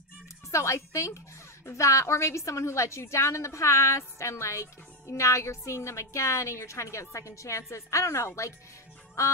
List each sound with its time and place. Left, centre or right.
0.5 s a woman's voice: left